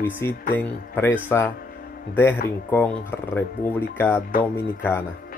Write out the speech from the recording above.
Visiten Presa de Rincón, República Dominicana.